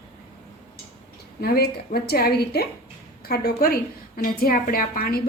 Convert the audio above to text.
હવે એક વચ્ચે આવી રીતે ખાડો કરી અને જે આપણે આ પાણી